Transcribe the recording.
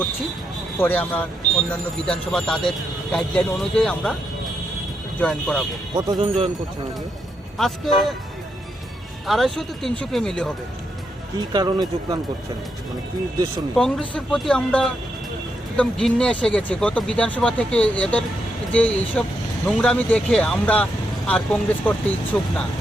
করছি, পরে আমরা অন্যান্য বিধানসভা তাদের গাইডলাইন অনুযায়ী আমরা জয়েন করাবো। কতজন জয়েন করছেন আজকে? আজকে 250 থেকে 300 ফ্যামিলি হবে। কি কারণে যোগদান করছেন, মানে কি উদ্দেশ্য নিয়ে? কংগ্রেসের প্রতি আমরা একদম ঘৃণা এসে গেছে। গত বিধানসভা থেকে এদের যে এইসব নোংরামি দেখে আমরা আর কংগ্রেস করতে ইচ্ছুক না।